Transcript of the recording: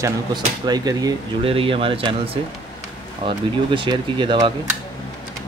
Channel को subscribe करिए, जुड़े रहिए हमारे चैनल से और वीडियो को शेयर कीजिए दबा के।